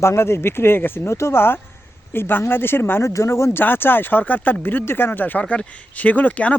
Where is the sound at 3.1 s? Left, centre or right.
Left.